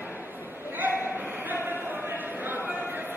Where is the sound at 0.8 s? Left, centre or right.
Right.